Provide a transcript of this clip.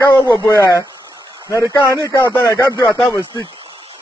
Come work for Buea, eh? Na the kind, I come there, I come build water for stick.